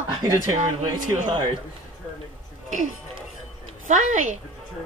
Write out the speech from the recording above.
I determined way too hard. Finally!